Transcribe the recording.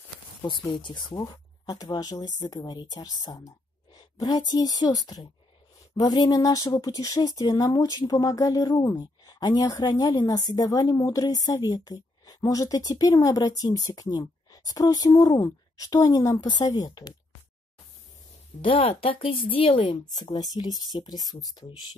После этих слов отважилась заговорить Арсана. Братья и сестры, во время нашего путешествия нам очень помогали руны. Они охраняли нас и давали мудрые советы. Может, и теперь мы обратимся к ним? Спросим у рун, что они нам посоветуют. Да, так и сделаем, согласились все присутствующие.